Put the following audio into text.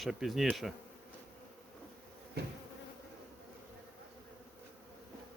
Ще пізніше.